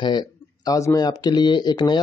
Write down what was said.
है। आज मैं आपके लिए एक नया